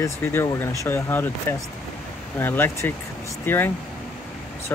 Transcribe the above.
This video we're going to show you how to test an electric steering. So